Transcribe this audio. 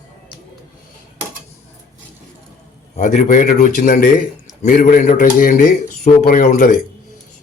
అదిరిపోయేటట్టు వచ్చిందండి. మీరు కూడా ఇంట్లో ట్రై చేయండి, సూపర్గా ఉంటుంది.